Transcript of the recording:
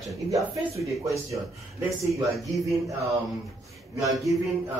If you are faced with a question, let's say you are given